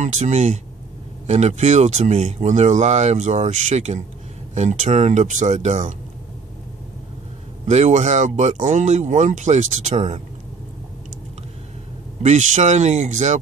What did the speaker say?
To me and appeal to me when their lives are shaken and turned upside down. They will have but only one place to turn. Be shining examples.